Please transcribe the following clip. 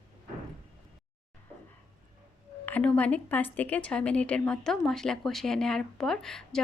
আনুমানিক 5 থেকে 6 মিনিটের মতো মশলা কষিয়ে নেওয়ার পর।